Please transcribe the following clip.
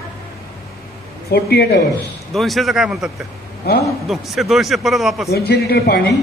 48 hours. 200चं काय म्हणतात ते? हा. 200 200 परत वापस. 200 लिटर पाणी.